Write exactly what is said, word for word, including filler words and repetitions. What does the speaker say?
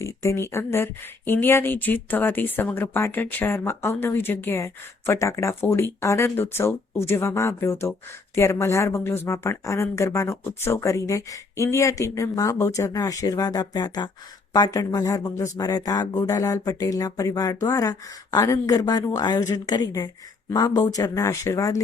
તેની અંદર ઇન્ડિયાની જીત થવાથી સમગ્ર પાટણ શહેરમાં અવનવી જગ્યાએ ફટાકડા ફોડી આનંદ ઉત્સવ ઉજવવામાં આવ્યો હતો. ત્યારે મલ્હાર બંગલોઝમાં પણ આનંદ ગરબાનો ઉત્સવ કરીને ઇન્ડિયા ટીમને મા બહુચરના આશીર્વાદ આપ્યા હતા. પાટણ મલ્હાર બંગલોઝમાં રહેતા ગોડાલાલ પટેલના પરિવાર દ્વારા આનંદ ગરબાનું આયોજન કરીને મા બહુચરના આશીર્વાદ.